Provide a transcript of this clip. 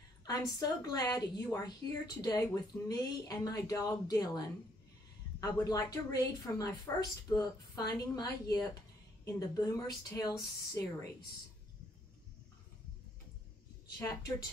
I'm so glad you are here today with me and my dog Dylan. I would like to read from my first book, Finding My Yip, in the Boomer's Tales series. Chapter